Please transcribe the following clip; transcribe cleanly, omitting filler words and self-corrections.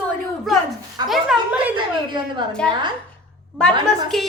ഒരു വ്ലോഗ്. നമ്മൾ വീഡിയോ എന്ന് പറഞ്ഞാൽ ബൺമസ്കി.